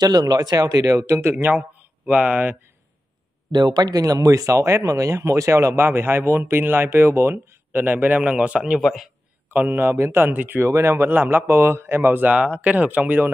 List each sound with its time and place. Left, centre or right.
0.0 s speech: right
1.3 s speech: right
3.5 s speech: right; by 8.8 s centre
8.8 s a man's voice: centre
9.5 s speech: right
10.7 s speech: right
12.3 s speech: centre